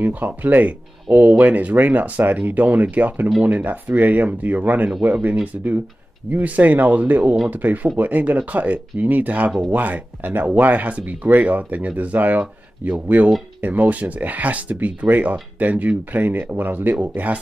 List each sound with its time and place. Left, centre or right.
0.0 s speech: right